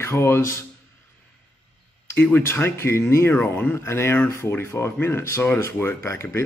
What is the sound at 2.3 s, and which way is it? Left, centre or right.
Speech, left.